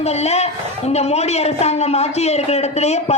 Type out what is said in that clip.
இந்த மோடி அரசாங்கம் ஆட்சியில் இருக்கிற இடத்திலேயே.